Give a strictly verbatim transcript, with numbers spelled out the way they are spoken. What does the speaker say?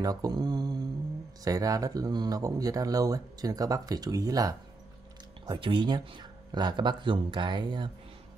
Nó cũng xảy ra rất nó cũng diễn ra lâu ấy, cho nên các bác phải chú ý là phải chú ý nhé, là các bác dùng cái.